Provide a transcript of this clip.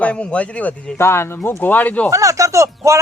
ભાઈ મોંઘવારી કેટલી વધી જાય. તાન હું ગોવાળી જો. અને અત્યારે તો.